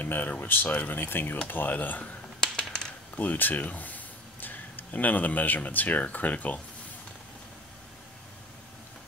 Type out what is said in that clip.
Matter which side of anything you apply the glue to. And none of the measurements here are critical.